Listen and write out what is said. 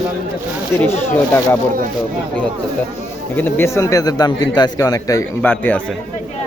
3000 টাকা পর্যন্ত বিক্রি হচ্ছে। তো কিন্তু বেসন পেঁয়াজের দাম কিন্তু আজকে অনেকটাই বাড়তি আছে।